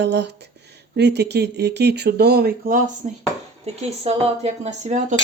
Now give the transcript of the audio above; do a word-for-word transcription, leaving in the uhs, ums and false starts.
Салат. Дивіться, який, який чудовий, класний. Такий салат, як на свято.